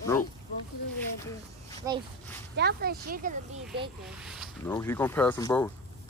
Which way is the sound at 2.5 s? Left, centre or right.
Right.